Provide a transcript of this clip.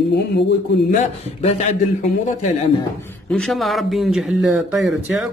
المهم هو يكون الماء باه تعدل الحموضة تاع الأمعاء، وان شاء الله ربي ينجح الطير تاعك.